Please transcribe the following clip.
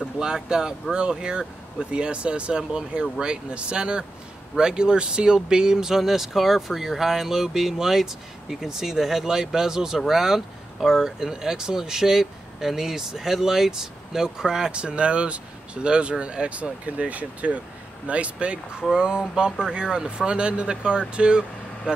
The blacked out grille here with the SS emblem here right in the center. Regular sealed beams on this car for your high and low beam lights. You can see the headlight bezels around are in excellent shape, and these headlights, no cracks in those, so those are in excellent condition too. Nice big chrome bumper here on the front end of the car too. Got